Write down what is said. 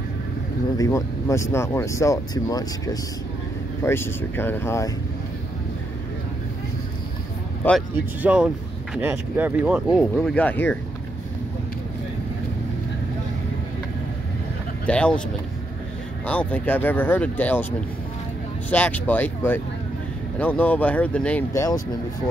Maybe must not want to sell it too much because prices are kind of high. But each his own. You can ask whatever you want. Oh, what do we got here? Dalesman. I don't think I've ever heard of Dalesman. Sachs bike, but I don't know if I heard the name Dalesman before.